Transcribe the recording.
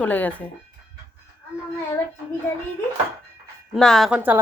চলে গেছে। এবার টিভি চালিয়ে দিই। না, এখন চালা।